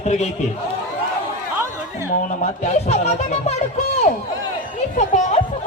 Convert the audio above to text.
ಐತಿ. ಮೌನ ಮತ್ತೆ ನೀ ಯಾಕೆ? ಸಮಾಧಾನ ಮಾಡ್ಕೋ, ನೀ.